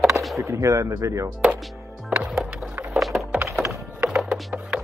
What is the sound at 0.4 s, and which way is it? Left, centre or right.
Speech, right.